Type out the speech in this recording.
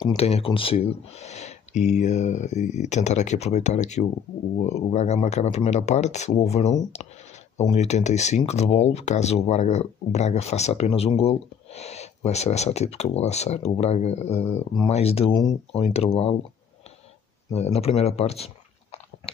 Como tem acontecido, e tentar aqui aproveitar aqui o Braga a marcar na primeira parte, o over 1 a 1,85 devolve, caso o Braga faça apenas um golo. Vai ser essa tipo que eu vou lançar. O Braga mais de 1 ao intervalo na primeira parte.